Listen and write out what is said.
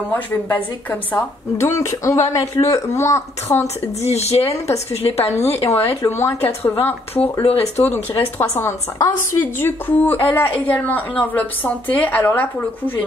Moi je vais me baser comme ça. Donc on va mettre le moins 30 d'hygiène parce que je l'ai pas mis et on va mettre le moins 80 pour le resto, donc il reste 325. Ensuite du coup elle a également une enveloppe santé. Alors là pour le coup j'ai